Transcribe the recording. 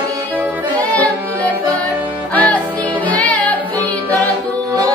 Que o vento levar, assim é a vida do